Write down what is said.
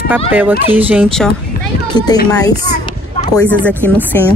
Papel aqui, gente, ó, que tem mais coisas aqui no centro.